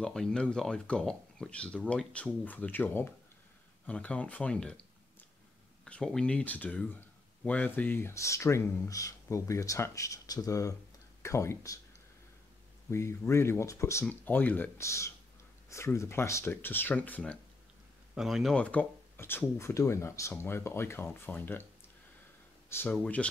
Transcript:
That I know that I've got, which is the right tool for the job, and I can't find it. Because what we need to do, where the strings will be attached to the kite, we really want to put some eyelets through the plastic to strengthen it. And I know I've got a tool for doing that somewhere, but I can't find it. So we're just